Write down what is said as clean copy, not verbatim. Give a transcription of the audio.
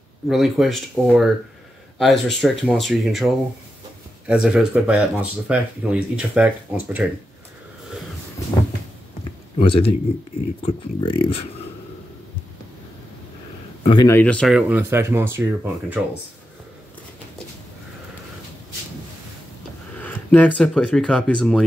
Relinquished or Eyes Restrict monster you control. As if it was equipped by that monster's effect, you can only use each effect once per turn. What was I think? Equip from grave. Okay, now you just target one effect monster your opponent controls. Next, I play 3 copies of Millennium.